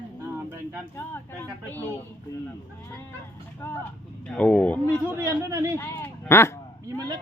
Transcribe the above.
แบ่งกัน แบ่งกันไปปลูก โอ้ มีทุเรียนด้วยนะนี่ ฮะ มีเมล็ด